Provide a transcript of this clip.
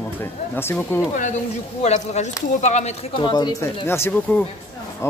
Montrer. Merci beaucoup. Et voilà, donc du coup, voilà, faudra juste tout reparamétrer comme un téléphone neuf. Merci beaucoup.